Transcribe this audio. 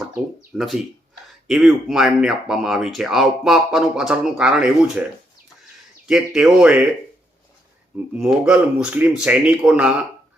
પડતું નથી, એવી ઉપમા એમને આપવામાં આવી છે. આ ઉપમા આપવાનું પાછળનું કારણ એવું છે કે તેઓએ મોગલ મુસ્લિમ સૈનિકોના